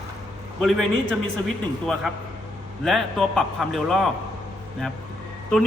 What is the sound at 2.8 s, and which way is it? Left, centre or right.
A man's voice, centre.